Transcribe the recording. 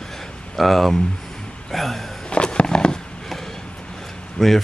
When you're